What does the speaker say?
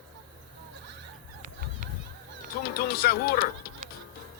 Tung Tung Sahur.